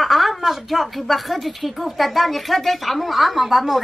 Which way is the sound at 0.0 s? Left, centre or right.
Centre.